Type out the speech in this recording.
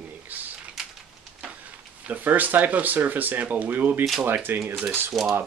The first type of surface sample we will be collecting is a swab.